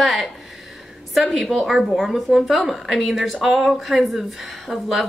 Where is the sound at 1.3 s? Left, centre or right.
Centre.